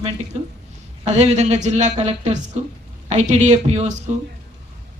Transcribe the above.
అదేవిధంగా జిల్లా కలెక్టర్స్కు, ఐటీడీఏ పిఓస్కు.